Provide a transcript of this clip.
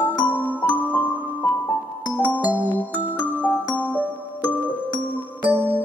(no speech)